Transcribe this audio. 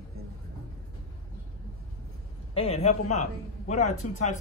And help them out. What are two types